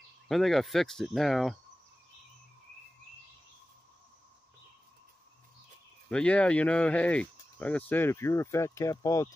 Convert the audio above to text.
I think I fixed it now. But yeah, you know, hey, like I said, if you're a Fatcab politician,